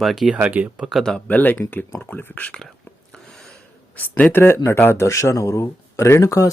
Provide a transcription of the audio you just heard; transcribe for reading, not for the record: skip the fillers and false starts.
ಆಗಿ ಹಾಗೆ ಪಕ್ಕದ bell icon click ಮಾಡ್ಕೊಳ್ಳಿ ವೀಕ್ಷಕರೇ. ಸ್ನೇಹಿತರೆ, ನಟ ದರ್ಶನ್ ಅವರು ರೇಣುಕಾ.